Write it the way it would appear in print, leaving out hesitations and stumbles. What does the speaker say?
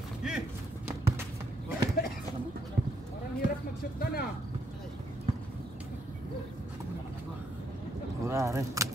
Parang hirap mag-shoot na. Kurare.